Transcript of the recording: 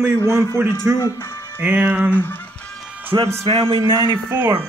142 and Trepp's Family 94.